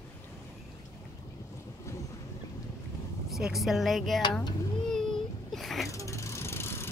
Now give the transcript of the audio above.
Sexy leg, ah.